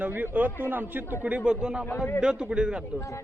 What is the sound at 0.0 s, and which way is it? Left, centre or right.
Speech, right.